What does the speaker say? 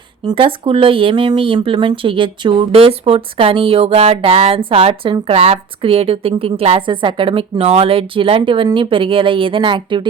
ఇంకా స్కూల్లో ఏమేమి ఇంప్లిమెంట్ చేయొచ్చు, డే స్పోర్ట్స్ కానీ, yoga, dance, arts and crafts, creative thinking classes, academic knowledge ఇలాంటివన్నీ పెరిగేలా ఏదైనా యాక్టివిటీ.